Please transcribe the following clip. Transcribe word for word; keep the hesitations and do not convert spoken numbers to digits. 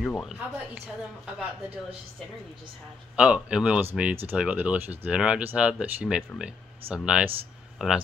You're one. How about you tell them about the delicious dinner you just had? Oh, Emily wants me to tell you about the delicious dinner I just had that she made for me. Some nice, a nice.